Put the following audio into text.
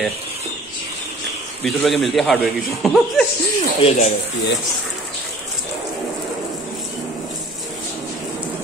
20 रुपए की मिलती है हार्डवेयर की शॉप। ये जाएगा ये।